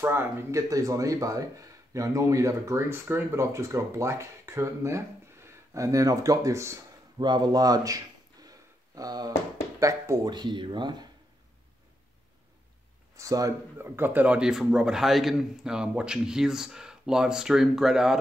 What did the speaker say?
Frame. You can get these on eBay. You know, normally you'd have a green screen, but I've just got a black curtain there. And then I've got this rather large backboard here, right? So I got that idea from Robert Hagen, watching his live stream, great artist.